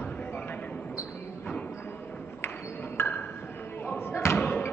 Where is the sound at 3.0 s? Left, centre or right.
Left.